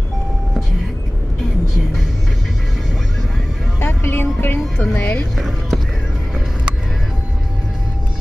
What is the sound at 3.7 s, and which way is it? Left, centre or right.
Music, left.